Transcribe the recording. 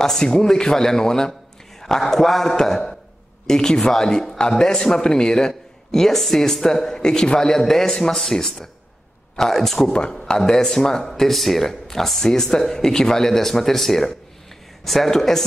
A segunda equivale à nona, a quarta equivale à 11ª e a sexta equivale à 16ª. Ah, desculpa, a 13ª. A sexta equivale à 13ª. Certo? Essas